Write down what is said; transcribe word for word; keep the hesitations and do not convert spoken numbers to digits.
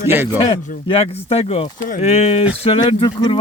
Jego. Jak z tego, yy, z challenge'u, kurwa.